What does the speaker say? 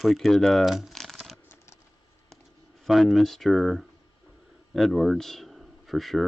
We could find Mr. Edwards for sure.